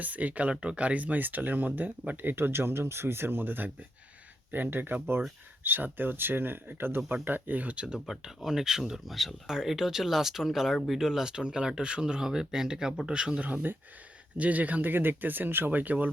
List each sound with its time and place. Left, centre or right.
0.0 s speech: right
2.3 s speech: right
7.9 s speech: centre
13.4 s speech: right